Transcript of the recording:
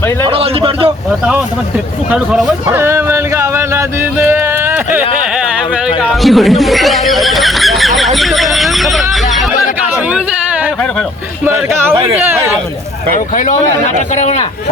હડો લાલજી, બેઠજો. બતાવો તમે કેટલું ખાડું ખવડાવો? મને ખાવા ના દીધે. મને ખાવું છે. ખાઈ લો, ખાઈ લો. મને ખાવું છે. ખાઈ લો હવે, નાટક કર્યા.